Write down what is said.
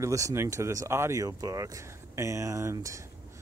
Listening to this audiobook, and